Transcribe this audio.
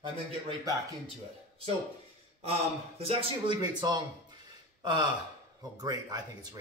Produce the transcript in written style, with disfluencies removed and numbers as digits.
and then get right back into it. So there's actually a really great song. Well, great, I think it's great.